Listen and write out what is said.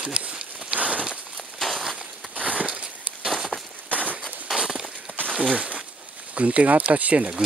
お、軍手があった地点だ。